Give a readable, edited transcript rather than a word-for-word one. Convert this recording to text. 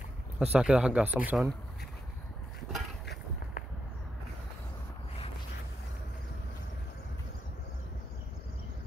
بس كده يا حاج عصام ثواني.